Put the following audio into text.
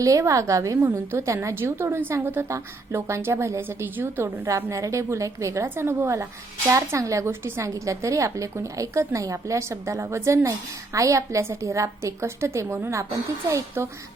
वागावे म्हणून तो त्यांना जीव तोडून सांगत होता. लोकांच्या भल्यासाठी जीव तोडून राबणाऱ्या डेबूला एक वेगळाच अनुभव आला. चार चांगल्या गोष्टी सांगितल्या तरी आपले कोणी ऐकत नाही, आपल्या शब्दाला वजन नाही. आई आपल्यासाठी राबते, कष्टते म्हणून आपण तिचे ऐकतो.